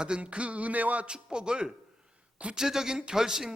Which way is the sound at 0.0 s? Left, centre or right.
Right.